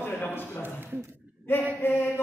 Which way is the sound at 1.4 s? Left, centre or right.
Left.